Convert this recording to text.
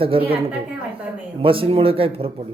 गरगर आता काय वाटत नाही. मशीनमुळे काही फरक पडला?